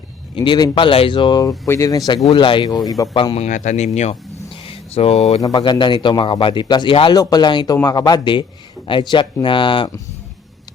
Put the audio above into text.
Hindi rin palay, so pwede rin sa gulay o iba pang mga tanim nyo. So napaganda nito, mga kabady. Plus ihalo pa lang ito, mga kabady, ay check na.